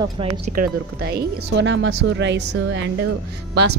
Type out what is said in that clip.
Of rice ఇక్కడ దొరుకుతాయి. Sona masoor rice and.